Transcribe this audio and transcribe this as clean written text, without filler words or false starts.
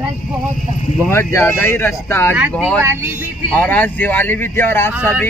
बहुत ज़्यादा ही रश था आज, बहुत। और आज दिवाली भी थी और आप सभी।